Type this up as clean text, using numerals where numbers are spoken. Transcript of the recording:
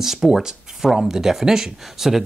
Sports from the definition so that